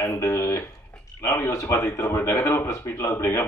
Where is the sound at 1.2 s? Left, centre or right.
Left.